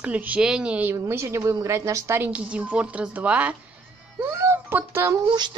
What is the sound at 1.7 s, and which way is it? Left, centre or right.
Speech, right.